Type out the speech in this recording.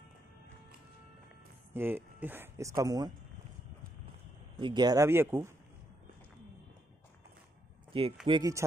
ये इसका मुंह है, ये गहरा भी है खूब। ये कुएं की छत।